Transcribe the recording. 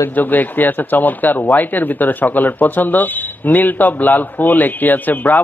উল্লেখযোগ্য একটি আছে চমৎকার হোয়াইটের ভিতরে সকলের পছন্দ নীল টপ লাল ফুল, একটি আছে।